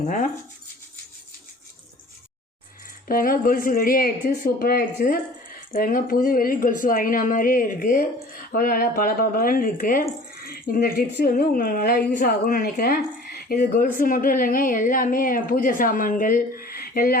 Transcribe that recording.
பாருங்க, கொலுசு ரெடி ஆகிடுச்சு, சூப்பராக ஆகிடுச்சு. பாருங்க, புது வெள்ளி கொலுசு வாங்கின மாதிரியே இருக்குது. அவ்வளோ நல்லா பள பளபளன்னு இருக்குது. இந்த டிப்ஸ் வந்து உங்களுக்கு நல்லா யூஸ் ஆகும்னு நினைக்கிறேன். இது கொலுசு மட்டும் இல்லைங்க, எல்லாமே பூஜை சாமான்கள் எல்லா.